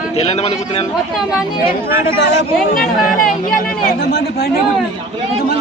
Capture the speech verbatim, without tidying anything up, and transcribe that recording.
ఎంతమంది కుట్టినారు? మంది పైన.